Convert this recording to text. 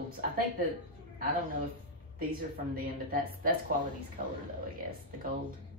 I think that, I don't know if these are from them, but that's Quality's color though, I guess, the gold.